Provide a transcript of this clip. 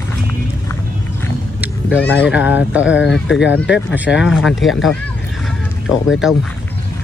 Đường này là từ giờ đến Tết là sẽ hoàn thiện thôi, đổ bê tông.